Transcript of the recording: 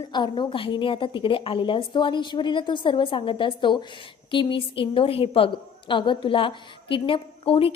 अर्णव घाईने आता तिकडे आलेला असतो आणि ईश्वरीला तो सर्व सांगत असतो की मिस इंदोर, हे बघ, अगं तुला किडनॅप कोणी